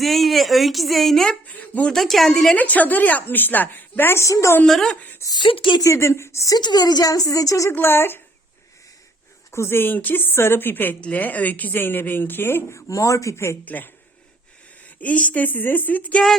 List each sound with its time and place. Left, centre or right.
0.0 s speech: centre
1.5 s a sound: left
1.9 s a woman's voice: centre
2.6 s a woman's voice: left
4.2 s speech: left
4.6 s speech: centre
5.3 s speech: left
5.8 s speech: left
6.6 s a woman's voice: left
7.7 s a woman's voice: left
9.5 s a woman's voice: left
12.9 s speech: left
13.7 s a woman's voice: left